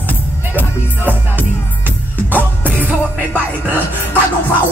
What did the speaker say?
Better piss out of this. Come piss out me Bible. I know for.